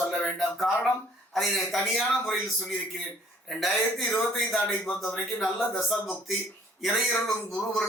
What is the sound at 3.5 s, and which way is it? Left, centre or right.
A man's voice, centre.